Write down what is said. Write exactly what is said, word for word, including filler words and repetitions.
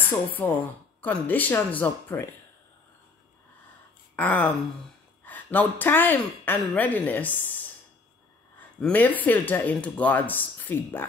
So for conditions of prayer. Um, now, time and readiness may filter into God's feedback.